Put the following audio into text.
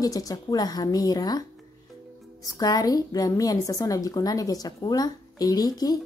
Cha chakula hamira, sukari gramu 100 ni sawasawa na vijiko 8 vya chakula, iliki.